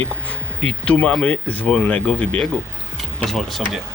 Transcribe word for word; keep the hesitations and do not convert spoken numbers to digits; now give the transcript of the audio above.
I tu mamy z wolnego wybiegu. Pozwolę sobie.